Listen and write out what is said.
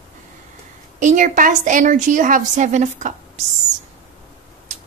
In your past energy, you have Seven of Cups.